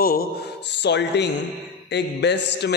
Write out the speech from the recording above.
तो सॉल्टिंग एक बेस्ट।